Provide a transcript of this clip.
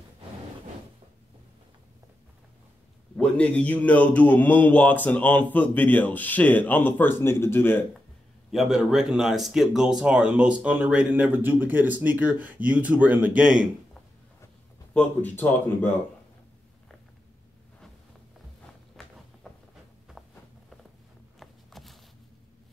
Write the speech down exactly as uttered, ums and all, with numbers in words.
What nigga you know doing moonwalks and on-foot videos? Shit, I'm the first nigga to do that. Y'all better recognize Skip Goes Hard, the most underrated, never duplicated sneaker YouTuber in the game. Fuck what you talking about.